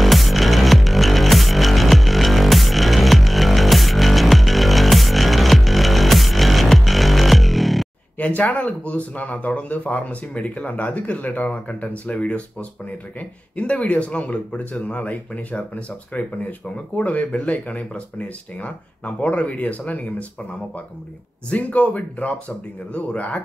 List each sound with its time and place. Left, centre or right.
0.0 s music: centre
8.2 s speech: left
21.5 s speech: left